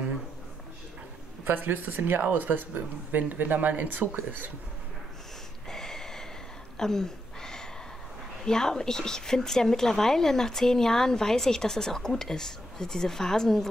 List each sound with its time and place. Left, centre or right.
1.4 s speech: right
5.7 s snort: centre
6.8 s a sound: centre
8.5 s a woman's voice: centre